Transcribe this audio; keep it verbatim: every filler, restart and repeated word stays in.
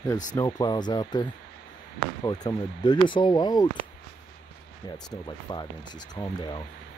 There's snow plows out there. Probably coming to dig us all out. Yeah, it snowed like five inches. Calm down.